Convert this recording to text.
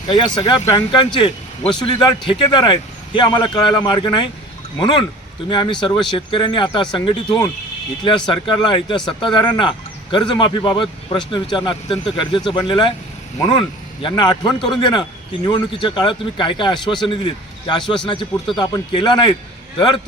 का या सगळ्या बँकांचे वसुलीदार ठेकेदार आहेत, हे आम्हाला कळायला मार्ग नाही. म्हणून तुम्ही आम्ही सर्व शेतकऱ्यांनी आता संघटित होऊन इथल्या सरकारला, इथल्या सत्ताधाऱ्यांना कर्जमाफीबाबत प्रश्न विचारणं अत्यंत गरजेचं बनलेलं आहे. म्हणून यांना आठवण करून देणं की निवडणुकीच्या काळात तुम्ही काय काय आश्वासनं दिलीत, त्या आश्वासनाची पूर्तता आपण केला नाहीत तर.